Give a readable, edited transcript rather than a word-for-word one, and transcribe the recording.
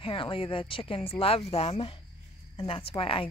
Apparently the chickens love them, and that's why I